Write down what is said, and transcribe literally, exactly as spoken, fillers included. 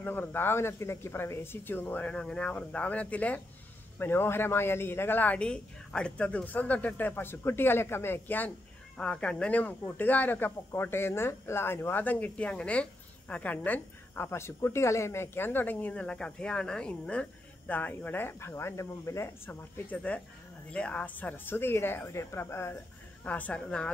വൃന്ദാവനത്തിലേക്ക് പ്രവേശിച്ചു എന്ന് പറയണം. അങ്ങനെ ആ വൃന്ദാവനത്തിലെ മനോഹരമായ ലീലകളാടി അടുത്ത ദിവസം തൊട്ടിട്ട് പശുക്കുട്ടികളെയൊക്കെ മേയ്ക്കാൻ ആ കണ്ണനും കൂട്ടുകാരൊക്കെ പൊക്കോട്ടെ എന്ന് ഉള്ള അനുവാദം കിട്ടി. അങ്ങനെ ആ കണ്ണൻ ആ പശുക്കുട്ടികളെ മേയ്ക്കാൻ തുടങ്ങി എന്നുള്ള കഥയാണ് ഇന്ന് ദാ ഇവിടെ ഭഗവാന്റെ മുമ്പിൽ സമർപ്പിച്ചത്. അതിൽ ആ സരസ്വതിയുടെ ഒരു പ്രഭ ആ സ നാളെ.